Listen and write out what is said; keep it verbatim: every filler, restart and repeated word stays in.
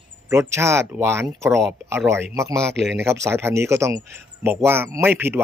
รสชาติหวานกรอบอร่อยมาก ๆ เลยนะครับ สายพันธุ์นี้ก็ต้องบอกว่าไม่ผิดหวัง